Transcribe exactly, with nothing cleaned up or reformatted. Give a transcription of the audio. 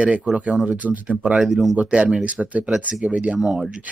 Quello che è un orizzonte temporale di lungo termine rispetto ai prezzi che vediamo oggi.